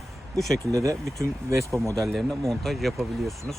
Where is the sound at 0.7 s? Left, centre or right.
Right.